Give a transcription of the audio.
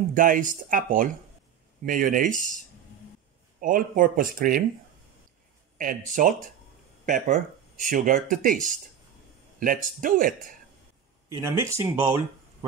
Diced apple, mayonnaise, all-purpose cream, and salt, pepper, sugar to taste. Let's do it! In a mixing bowl,